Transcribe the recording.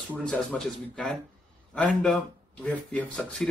Students as much as we can, and we have succeeded.